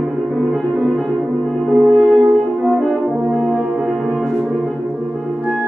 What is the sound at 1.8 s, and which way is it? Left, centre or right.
French horn, right.